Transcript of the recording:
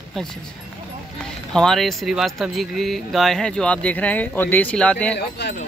अच्छा, हमारे श्रीवास्तव जी की गाय है जो आप देख रहे हैं और देसी लाते हैं।